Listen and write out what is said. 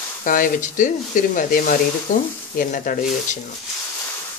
காய வச்சுட்டு திரும்ப அதே மாதிரி இதுக்கும் எண்ணெய் தடவி வச்சிடணும்.